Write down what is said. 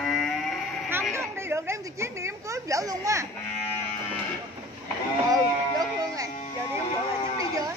Không, chứ không đi được, để tôi chiến đi đám cưới vợ luôn á. Ừ, vô Phương này, giờ đi không được rồi, chứ đi chưa?